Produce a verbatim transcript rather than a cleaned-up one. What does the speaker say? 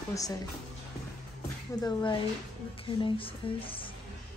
Closer with the light, look how nice it is.